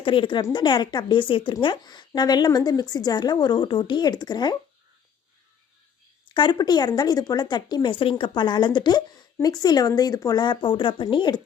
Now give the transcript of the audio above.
சர்க்கரை எடுக்கிற அப்படின்னா டேரெக்டாக அப்படியே சேர்த்துருங்க. நான் வெல்லம் வந்து மிக்ஸி ஜாரில் ஒரு ஓட்டு ஓட்டி எடுத்துக்கிறேன். கருப்பட்டியாக இருந்தாலும் இது போல் தட்டி மெசரிங் கப்பால் அளந்துட்டு மிக்சியில் வந்து இது போல் பவுடராக பண்ணி எடுத்து.